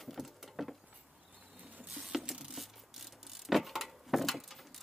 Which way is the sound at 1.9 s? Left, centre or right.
Centre.